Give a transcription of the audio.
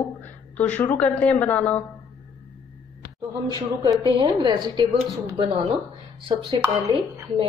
तो शुरू करते हैं बनाना। तो हम शुरू करते हैं वेजिटेबल सूप बनाना। सबसे पहले मैं